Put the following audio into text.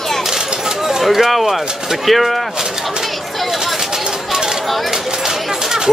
Who got one? Sakira? Okay, so you got a large.